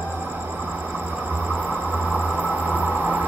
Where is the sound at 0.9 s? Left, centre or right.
Right.